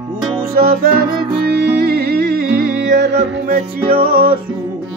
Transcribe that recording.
U sapene quì era cum'è chjosu,